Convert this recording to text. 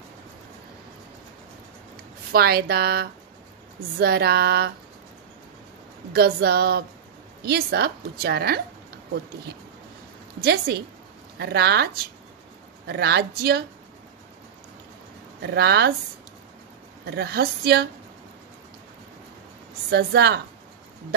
फायदा, ज़रा, गजब, ये सब उच्चारण होती हैं। जैसे राज, राज्य, राज, रहस्य, सजा।